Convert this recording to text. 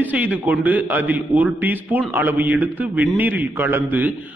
செய்து கொண்டு அதில் 1 டீஸ்பூன் அளவு எடுத்து வெந்நீரில் கலந்து.